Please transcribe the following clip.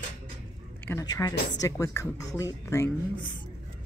Gonna try to stick with complete things.